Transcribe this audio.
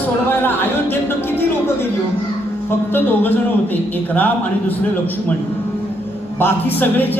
सोडवायला अयोध्येतनं किती लोक गेली हो? फक्त दोघ जण होते, एक राम आणि दुसरे लक्ष्मण. बाकी सगळे जे.